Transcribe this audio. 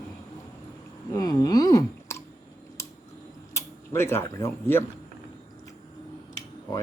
ได้ก๋านพี่น้อง เยี่ยม